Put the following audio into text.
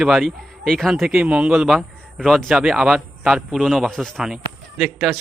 বাড়ি। এইখান থেকেই মঙ্গলবার রথ যাবে আবার তার পুরনো বাসস্থানে। দেখতে।